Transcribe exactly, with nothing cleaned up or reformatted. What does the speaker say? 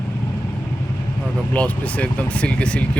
बघा, blouse piece एकदम silky silky.